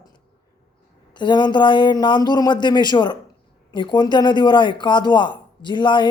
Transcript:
त्याच्यानंतर आहे नांदूर मध्यमेश्वर, हे कोणत्या नदीवर आहे? कादवा. जिल्हा आहे.